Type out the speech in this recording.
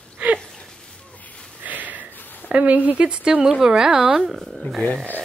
I mean, he could still move around. I guess.